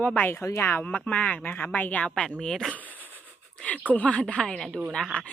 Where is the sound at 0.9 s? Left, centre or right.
Centre.